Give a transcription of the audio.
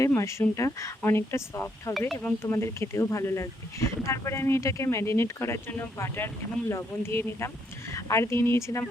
মাশরুমটা অনেকটা সফট হবে এবং তোমাদের খেতেও ভালো লাগবে। তারপরে আমি এটাকে ম্যারিনেট করার জন্য বাটার এবং লবণ দিয়ে নিলাম, আর দিয়ে নিয়েছিলাম।